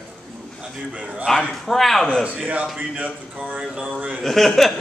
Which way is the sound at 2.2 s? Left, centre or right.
Right.